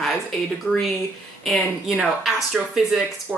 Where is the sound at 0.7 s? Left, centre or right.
Centre.